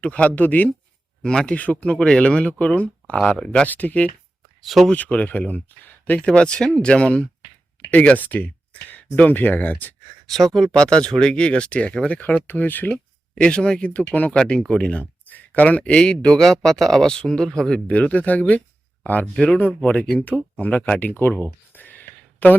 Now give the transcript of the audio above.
একটু খাদ্য দিন, মাটি শুকনো করে এলোমেলো করুন আর গাছটিকে সবুজ করে ফেলুন। দেখতে পাচ্ছেন যেমন এই গাছটি ডম্ভিয়া গাছ, সকল পাতা ঝরে গিয়ে গাছটি একেবারে খাড়ত্ব হয়েছিল। এ সময় কিন্তু কোনো কাটিং করি না, কারণ এই ডোগা পাতা আবার সুন্দরভাবে বেরোতে থাকবে, আর বেরোনোর পরে কিন্তু আমরা কাটিং করব। তাহলে।